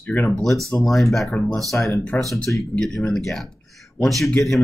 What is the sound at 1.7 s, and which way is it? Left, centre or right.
Speech, left.